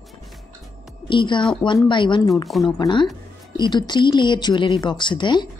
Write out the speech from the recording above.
ಈಗ one by one ನೋಡ್ಕೊಂಡು ಹೋಗೋಣ. ಇದು 3 layer jewellery box ಇದೆ.